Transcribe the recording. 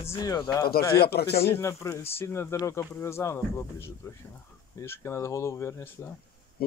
Ее, да. Да, Подожди, я тут ты протяну. Сильно далеко привязал, надо было ближе трохи. Нахуй. Видишь, как надо голову верни сюда.